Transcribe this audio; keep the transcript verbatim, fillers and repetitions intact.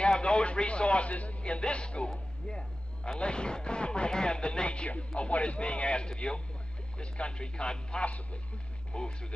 Have those resources in this school, unless you comprehend the nature of what is being asked of you, this country can't possibly move through the